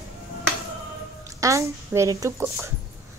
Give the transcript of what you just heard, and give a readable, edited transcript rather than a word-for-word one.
And ready to cook.